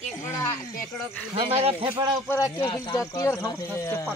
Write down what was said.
हमारा फेफड़ा ऊपर आके हिल जाती है और हम हंस के।